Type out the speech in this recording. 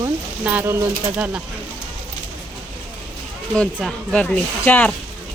नारळ लोणचा झाला. लोणचा बरणी चार.